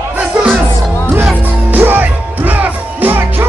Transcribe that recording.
Let's do this. Left, right, left, right. Come